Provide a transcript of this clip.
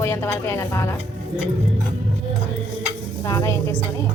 పోయేంత వరకు వేగాలి. బాగా బాగా వేయించేసుకొని.